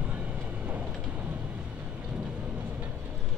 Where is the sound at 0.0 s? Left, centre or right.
Right.